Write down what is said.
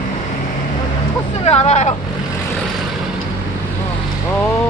코스를 알아요.